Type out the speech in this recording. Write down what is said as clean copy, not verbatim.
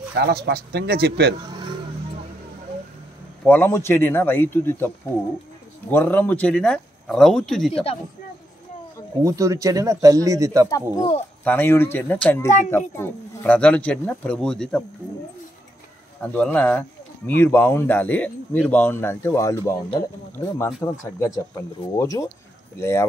చాలా స్పష్టంగా చెప్పారు. పొలము చెడిన రైతుది తప్పు, గుర్రము చెడిన రౌతుది తప్పు, కూతురు చెడిన తల్లిది తప్పు, తనయుడు చెడిన తండ్రిది తప్పు, ప్రజలు చెడిన ప్రభువుది తప్పు. అందువలన మీరు బాగుండాలి, మీరు బాగుండాలంటే వాళ్ళు బాగుండాలి. అందుకే మంత్రం చక్కగా చెప్పండి రోజు. లేవ.